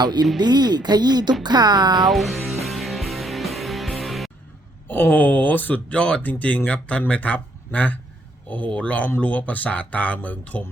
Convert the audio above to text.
าวอินดี้ขยี้ทุกข่าว โอ้โห สุดยอดจริง ๆ ครับท่านแม่ทัพนะ โอ้โห ล้อมรั้วปราสาทตาเมืองธม